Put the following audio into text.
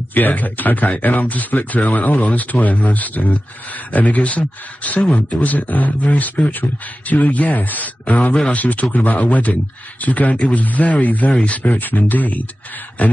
Yeah. Okay. Okay. And I'm just flicked through and I went, hold on, it's Toyah. And it goes, so it was very spiritual. She went, yes. And I realised she was talking about a wedding. She was going, it was very, very spiritual indeed. And